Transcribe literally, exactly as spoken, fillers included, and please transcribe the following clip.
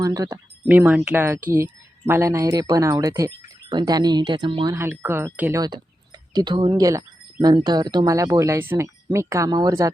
म्हणत होता. मी म्हटलं की मला नाही रे पण आवडत हे. पण त्याने त्याचं मन हलकं केलं होतं. तिथून गेला. नंतर तो मला बोलायचं नाही, मी कामावर जात.